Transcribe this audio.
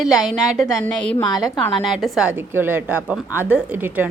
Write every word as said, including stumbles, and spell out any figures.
ലൈനായിട്ട് തന്നെ ഈ മാല കാണാനായിട്ട് സാധിക്കുള്ളൂ കേട്ടോ. അപ്പം അത് ഇട്ടിട്ടുണ്ട്.